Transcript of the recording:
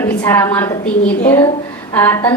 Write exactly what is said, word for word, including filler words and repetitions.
Bicara marketing itu yeah. uh,